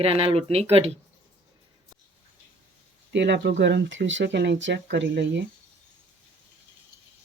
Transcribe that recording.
જીરાના લોટની કઢી. તેલ આપણું ગરમ થયું છે કે નહીં ચેક કરી લઈએ.